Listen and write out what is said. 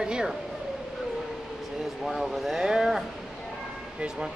Here. So there's one over there. Here's one.